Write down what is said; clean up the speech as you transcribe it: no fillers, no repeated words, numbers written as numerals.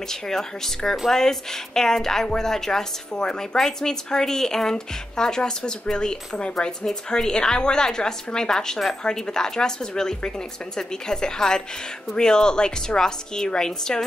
Material her skirt was, and I wore that dress for my bridesmaids party, and that dress was really for my bridesmaids party, and I wore that dress for my bachelorette party, but that dress was really freaking expensive because it had real like Swarovski rhinestones.